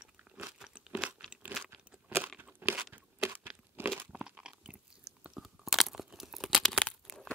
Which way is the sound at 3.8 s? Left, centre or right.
Right.